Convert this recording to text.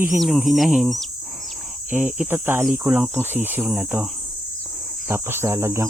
Yung hinahin, eh itatali ko lang tong sisiw na to. Tapos lalagyan